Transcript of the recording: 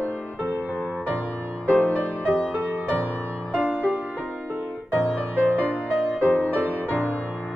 (no speech)